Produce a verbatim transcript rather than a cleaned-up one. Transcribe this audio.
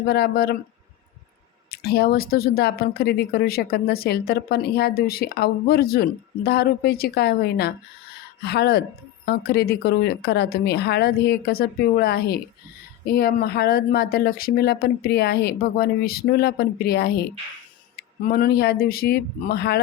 बराबर ह्या वस्तूसुद्धा आपण खरेदी करू शकत नसेल तर पण ह्या दिवशी आवर्जून दहा रुपयाची काय होईना हळद खरेदी करू करा तुम्ही. हळद हे कसं पिवळं आहे, हे हळद माता लक्ष्मीला पण प्रिय आहे, भगवान विष्णूला पण प्रिय आहे. म्हणून ह्या दिवशी हळद.